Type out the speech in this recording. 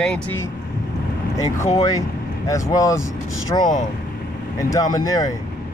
Dainty and coy, as well as strong and domineering.